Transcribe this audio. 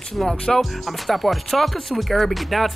Too long. So I'm gonna stop all the talking so we can hurry get down to